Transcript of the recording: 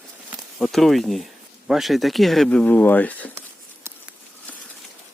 Отруйні. Бачите, і такі гриби бувають.